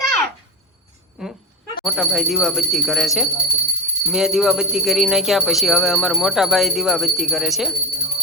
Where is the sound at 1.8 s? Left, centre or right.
Centre.